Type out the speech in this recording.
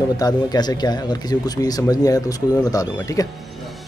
मैं बता दूंगा कैसे क्या है। अगर किसी को कुछ भी समझ नहीं आया तो उसको भी मैं बता दूंगा, ठीक है।